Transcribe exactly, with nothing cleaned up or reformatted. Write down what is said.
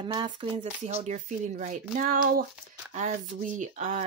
Masculines, let's see how they're feeling right now as we are.